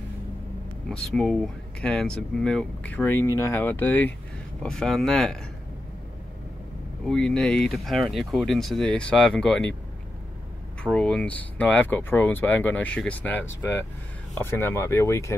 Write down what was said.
My small cans of milk cream, you know how I do. But I found that. All you need, apparently, according to this, I haven't got any prawns. No, I have got prawns, but I haven't got no sugar snaps. But I think that might be a weekend.